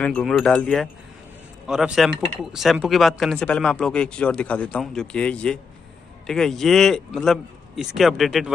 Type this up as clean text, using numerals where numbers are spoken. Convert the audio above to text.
में घुंघरू डाल दिया है। और अब शैम्पू की बात करने से पहले मैं आप लोगों को एक चीज़ और दिखा देता हूँ, जो कि है ये, ठीक है। ये मतलब इसके अपडेटेड।